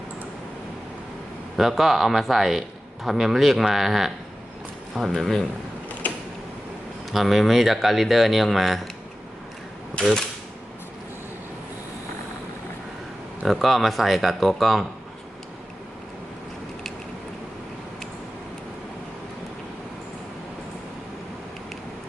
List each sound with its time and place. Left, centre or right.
1.5 s a man's voice: centre
6.0 s creak: left
7.1 s a man's voice: centre
10.0 s speech: left
13.5 s a man's voice: centre